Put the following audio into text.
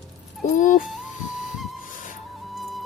উফ।